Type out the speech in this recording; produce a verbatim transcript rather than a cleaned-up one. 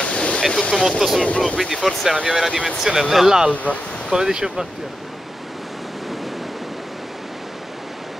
È tutto molto sul blu, quindi forse la mia vera dimensione è l'alba. È l'alba, come dice Battiato.